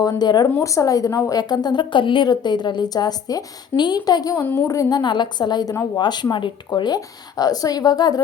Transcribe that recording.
ಒಂದು 2-3 ಸಲ ಇದನ್ನು, ಯಾಕಂತಂದರೆ ಕಲ್ಲಿರುತ್ತೆ ಇದರಲ್ಲಿ ಜಾಸ್ತಿ, ನೀಟಾಗಿ ಒಂದು 3ರಿಂದ 4 ಸಲ ಇದನ್ನು ವಾಶ್ ಮಾಡಿ ಇಟ್ಕೊಳ್ಳಿ. ಸೊ ಇವಾಗ ಅದರಲ್ಲಿ.